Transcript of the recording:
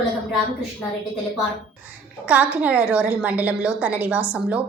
పులగం రామకృష్ణారెడ్డి తెలిపారు. కాకినాడ రూరల్ మండలంలో తన నివాసంలో.